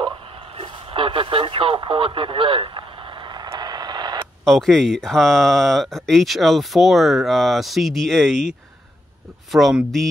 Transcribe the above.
This is HO4CDA. Okay, HL4 CDA from D.